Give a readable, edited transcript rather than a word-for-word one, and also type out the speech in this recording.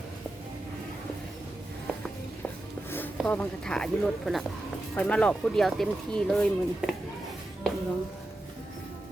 พ่อมันกระถาอยู่รถพุ่นละ ข่อยมาหลอกผู้เดียวเต็มที่เลยมื้อนี้ ลอง